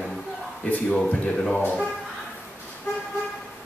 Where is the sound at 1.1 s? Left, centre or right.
Centre.